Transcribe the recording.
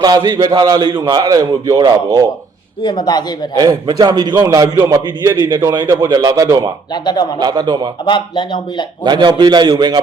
သာစိပဲထားထားလေးလို့ငါအဲ့ဒါမျိုးပြောတာပေါ့ သူ့ရဲ့မตาစိတ်ပဲထား အဲမကြမီဒီကောင်လာပြီးတော့မှ PDF တွေနဲ့တော်လိုင်းတက်ဖွဲ့တယ်လာတတ်တော့မှာ လာတတ်တော့မှာ လာတတ်တော့မှာ အဘလမ်းကြောင်းပေးလိုက် လမ်းကြောင်းပေးလိုက်ရုံပဲငါ။